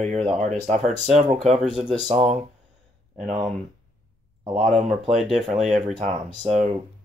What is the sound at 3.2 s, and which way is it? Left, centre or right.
Speech, right.